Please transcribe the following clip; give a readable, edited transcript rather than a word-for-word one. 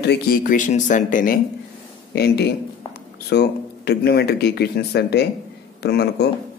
Equations అంటేనే ఏంటి? So trigonometric equations అంటే ఇప్పుడు మనకు